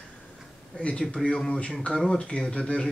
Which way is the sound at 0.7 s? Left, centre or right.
Centre.